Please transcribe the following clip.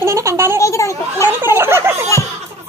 പിന്നെ എന്നെ കണ്ടാലും ഏജ് തോന്നിക്കും.